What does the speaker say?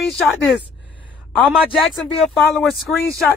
Screenshot this. All my Jacksonville followers, screenshot.